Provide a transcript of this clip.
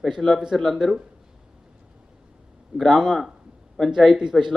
Special ఆఫీసర్లు అందరూ, గ్రామ పంచాయతీ స్పెషల్.